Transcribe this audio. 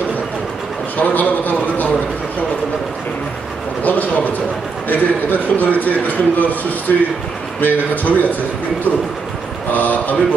থাকতে হবে। সবাই ভালো কথা বললে তো হবে না, কিছু সমালোচনা, ভালো সমালোচনা। এই যে এটা সুন্দর হয়েছে, এটা সুন্দর সুশ্রী মেয়ের একটা ছবি আছে, কিন্তু আমি।